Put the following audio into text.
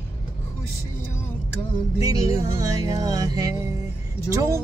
खुशियों का दिल आया है जो।